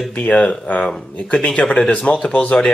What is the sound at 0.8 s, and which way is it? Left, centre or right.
Speech, centre.